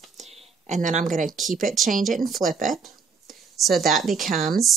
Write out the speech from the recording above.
And then I'm going to keep it, change it, and flip it. So that becomes